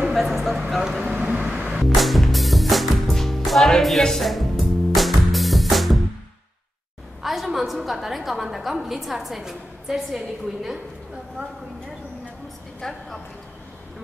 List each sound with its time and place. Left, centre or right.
0.0 s a sound: centre
1.1 s vehicle: right
1.8 s music: centre
7.2 s a woman's voice: centre
12.8 s a woman's voice: centre